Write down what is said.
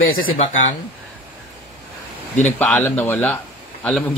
Beses si Bakang. Di nagpaalam na wala. Alam mo.